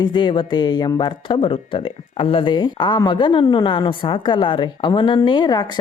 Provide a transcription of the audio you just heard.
ಅಧಿದೇವತೆ ಎಂಬರ್ಥ ಬರುತ್ತದೆ. ಅಲ್ಲದೆ ಆ ಮಗನನ್ನು ನಾನು ಸಾಕಲಾರೆ, ಅವನನ್ನೇ ರಾಕ್ಷಸ.